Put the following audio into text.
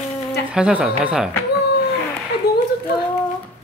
살살 살살. 너무 좋다.